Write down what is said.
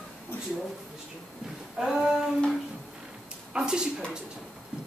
I'm too old for this job. Anticipated.